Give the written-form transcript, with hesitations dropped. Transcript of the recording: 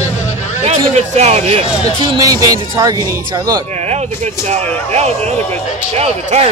That was a good solid hit. The two minivans are targeting each other. Look. Yeah, that was a good solid hit. That was another good. That was a tire.